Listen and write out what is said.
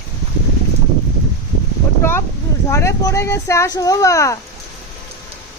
ও top ঝড়ে পড়ে গেছে, আসো বাবা।